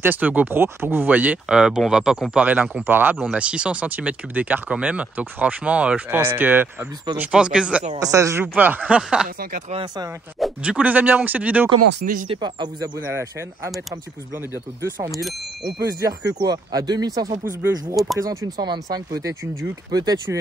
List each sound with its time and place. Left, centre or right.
0.0 s speech: centre
9.4 s speech: right
10.4 s speech: centre
11.9 s speech: right
12.3 s speech: centre
15.0 s speech: centre
15.8 s speech: centre
17.9 s speech: centre
18.2 s speech: centre